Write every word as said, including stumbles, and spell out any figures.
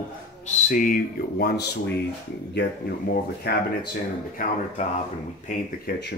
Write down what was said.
See, once we get you know, more of the cabinets in and the countertop and we paint the kitchen.